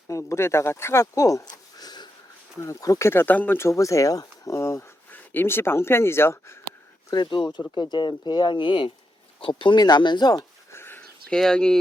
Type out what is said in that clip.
물에다가 타갖고 그렇게라도 한번 줘보세요. 임시 방편이죠. 그래도 저렇게 이제 배양이 거품이 나면서 배양이.